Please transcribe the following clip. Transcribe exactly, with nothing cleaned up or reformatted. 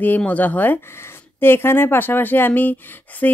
দিয়েই মজা হয়। তো এখানে পাশাপাশি আমি।